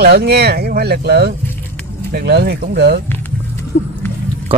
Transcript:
Lượng nha, chứ không phải lực lượng. Lực lượng thì cũng được. Có.